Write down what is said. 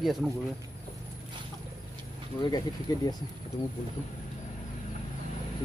দি আছে মোৰ গৰুৱে। গৰুৱে গাখীৰ ঠিকে দি আছে। এইটো মোৰ বুলটো।